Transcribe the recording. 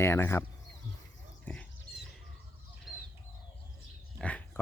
นะครับ อ่ะ